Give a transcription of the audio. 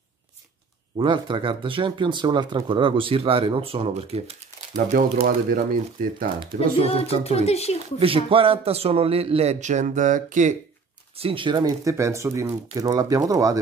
Un'altra carta Champions e un'altra ancora. Ora così rare non sono perché ne abbiamo trovate veramente tante, però sono soltanto 20. Invece 40 sono le Legend che sinceramente penso che non l'abbiamo trovate.